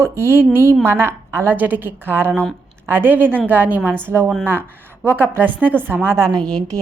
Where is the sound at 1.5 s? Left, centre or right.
Right.